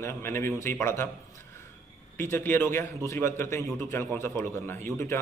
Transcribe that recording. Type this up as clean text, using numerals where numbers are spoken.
मैंने भी उनसे ही पढ़ा था। टीचर क्लियर हो गया। दूसरी बात करते हैं यूट्यूब चैनल कौन सा फॉलो करना है। YouTube channel.